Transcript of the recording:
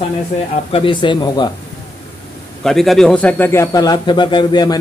आने से आपका भी सेम होगा। कभी कभी हो सकता है कि आपका लाख फेवर कर दिया मैंने।